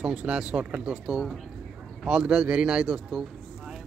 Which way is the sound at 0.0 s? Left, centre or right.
Centre.